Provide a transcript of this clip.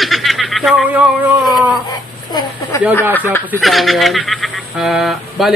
Yo, yo, yo. Yo guys, ako si Chong ngayon. Bale,